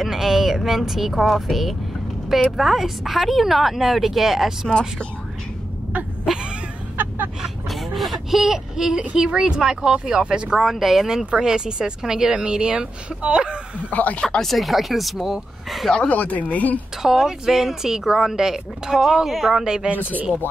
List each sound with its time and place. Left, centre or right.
0.0 s a woman's voice: centre
7.4 s a sound: centre
9.1 s speech: centre
10.6 s a woman's voice: centre; by 13.6 s right
13.8 s speech: left
14.2 s speech: centre
14.5 s a woman's voice: centre
16.1 s speech: left
17.0 s speech: centre